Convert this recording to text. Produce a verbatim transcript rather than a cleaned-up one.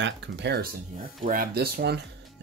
That comparison here. Grab this one.